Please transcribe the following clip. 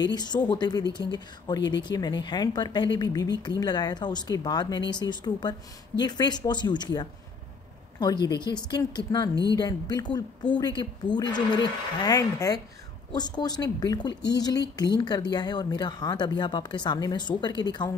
मेरी शो होते हुए दिखेंगे। और ये देखिए मैंने हैंड पर पहले भी बीबी क्रीम लगाया था, उसके बाद मैंने इसे उसके ऊपर ये face wash use किया और ये देखिए स्किन कितना नीट एंड बिल्कुल पूरे के पूरे जो मेरे हैंड है उसको उसने बिल्कुल ईजिली क्लीन कर दिया है। और मेरा हाथ अभी आप आपके सामने मैं शो करके दिखाऊंगी।